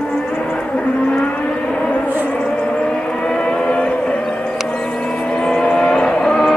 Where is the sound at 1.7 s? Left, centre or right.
Left.